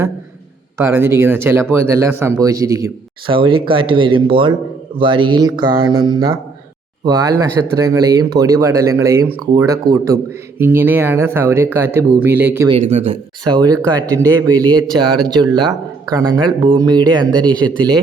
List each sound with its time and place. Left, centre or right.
0.8 s speech: centre
12.6 s speech: right